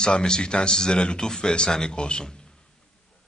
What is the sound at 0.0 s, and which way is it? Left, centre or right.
A man's voice, left.